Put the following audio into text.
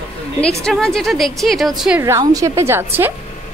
Next আমরা যেটা দেখছি এটা হচ্ছে রাউন্ড শেপে যাচ্ছে।